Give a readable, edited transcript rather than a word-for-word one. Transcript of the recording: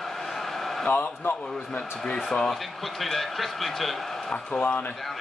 Oh, that was not what it was meant to be for. Aquilani.